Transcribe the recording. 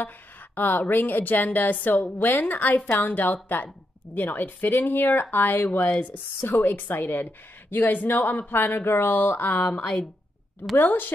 ring agenda. So when I found out that, you know, it fit in here, I was so excited. You guys know I'm a planner girl. I will share.